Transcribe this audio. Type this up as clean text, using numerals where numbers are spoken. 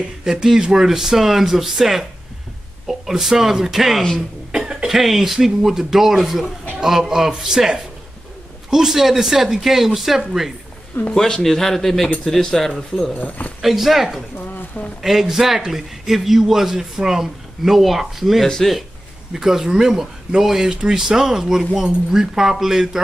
That these were the sons of Seth, or the sons of Cain, Cain sleeping with the daughters of Seth. Who said that Seth and Cain were separated? Question is, how did they make it to this side of the flood? Huh? Exactly. Exactly. If you wasn't from Noah's lineage. That's it. Because remember, Noah and his three sons were the ones who repopulated the